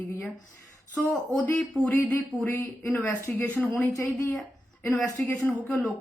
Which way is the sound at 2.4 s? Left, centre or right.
Left.